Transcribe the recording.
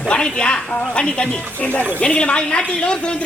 வணங்கிட்டியா? தண்ணி தண்ணி. இந்தாங்க. எனக்கு நாட்டு இளவரசர்.